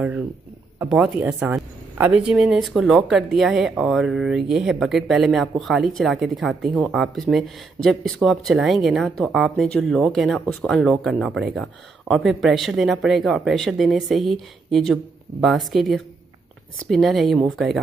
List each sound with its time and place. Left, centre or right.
0.7 s a woman's voice: centre